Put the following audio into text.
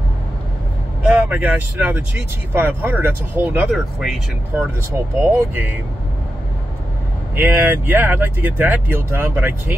Oh my gosh, so now the GT500, that's a whole nother equation, part of this whole ball game. And yeah, I'd like to get that deal done, but I can't.